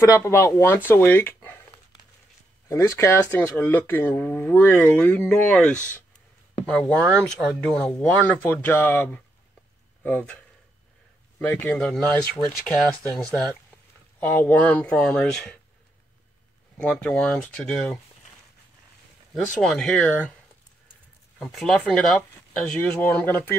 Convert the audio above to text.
It up about once a week. And these castings are looking really nice. My worms are doing a wonderful job of making the nice rich castings that all worm farmers want their worms to do. This one here, I'm fluffing it up as usual, and I'm going to feed